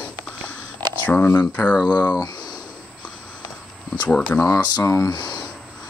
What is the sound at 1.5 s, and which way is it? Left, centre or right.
Speech, centre.